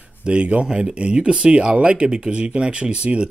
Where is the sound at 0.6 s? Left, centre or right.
Right.